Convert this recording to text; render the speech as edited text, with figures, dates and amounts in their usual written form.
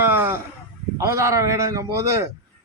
அவதாரம் வேணுங்கும் போது.